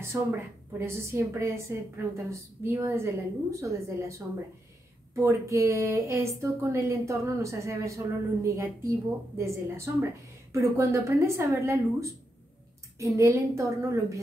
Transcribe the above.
Sombra. Por eso siempre es preguntarnos, ¿vivo desde la luz o desde la sombra? Porque esto con el entorno nos hace ver solo lo negativo desde la sombra. Pero cuando aprendes a ver la luz en el entorno, lo empiezas